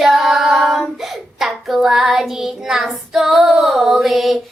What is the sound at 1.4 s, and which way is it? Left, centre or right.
Child singing, centre.